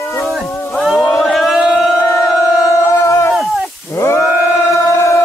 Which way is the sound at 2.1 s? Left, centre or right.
Left.